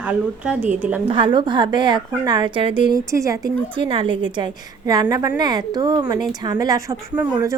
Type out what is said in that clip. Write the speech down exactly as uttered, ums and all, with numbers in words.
আলুটা দিয়ে দিলাম। ভালোভাবে এখন নাড়াচাড়া দিয়ে নিচ্ছি যাতে নিচে না লেগে যায়। রান্না বান্না এত মানে ঝামেলা, সবসময় মনোযোগ।